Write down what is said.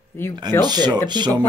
You built it. The people